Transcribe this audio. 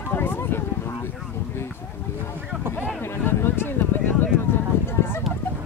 Pero en la noche y en la mañana no, ya no.